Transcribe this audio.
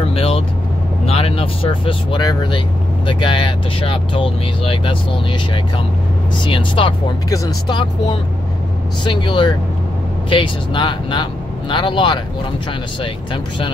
Milled, not enough surface, whatever the guy at the shop told me. He's like, that's the only issue I come see in stock form, because in stock form, singular cases, not a lot of what I'm trying to say, 10%